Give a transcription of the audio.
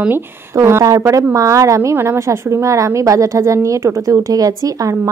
আমি। তো তারপরে মা আর আমি, মানে আমার শাশুড়ি মা আর আমি বাজার টাজার নিয়ে টোটোতে উঠে গেছি। আর মা